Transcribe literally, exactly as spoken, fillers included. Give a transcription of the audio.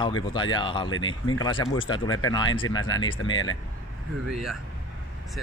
Haukiputaan jäähalli, niin minkälaisia muistoja tulee Pena ensimmäisenä niistä mieleen? Hyviä.